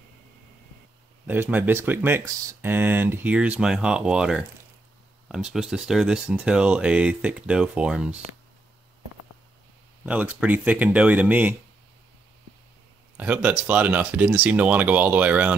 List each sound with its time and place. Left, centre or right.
1.2 s speech: centre
10.0 s speech: centre
13.2 s speech: centre